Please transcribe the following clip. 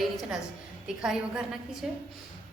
છે ને આજ તીખારી વઘાર નાખી છે.